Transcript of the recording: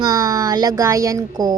Lagayan ko.